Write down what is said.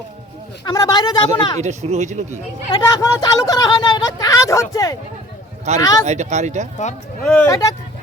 আমরা বাইরে যাব না। এটা শুরু হয়েছিল কি? এটা এখনো চালু করা হয় না, এটা কাজ হচ্ছে। কার এটা? এটা কার এটা? এটা।